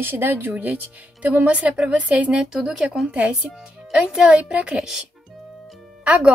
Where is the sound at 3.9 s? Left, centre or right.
Centre.